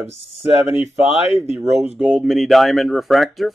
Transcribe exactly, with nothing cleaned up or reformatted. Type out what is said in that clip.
seventy-five, the Rose Gold Mini Diamond Refractor.